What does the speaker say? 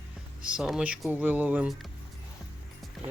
Самочку виловим.